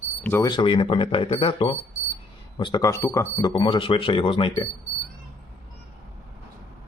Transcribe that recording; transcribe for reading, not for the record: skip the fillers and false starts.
Залишили і не пам'ятаєте де, то ось така штука допоможе швидше його знайти.